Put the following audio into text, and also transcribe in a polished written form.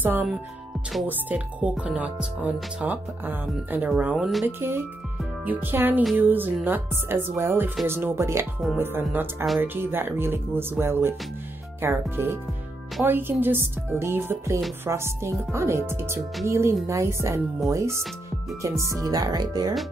Some toasted coconut on top and around the cake. You can use nuts as well if there's nobody at home with a nut allergy. That really goes well with carrot cake. Or you can just leave the plain frosting on it. It's really nice and moist. You can see that right there.